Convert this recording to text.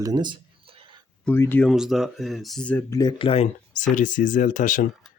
Geldiniz. Bu videomuzda size Blackline serisi Zeltaş'ın.